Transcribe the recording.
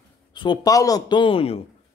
Sou Paulo Antônio.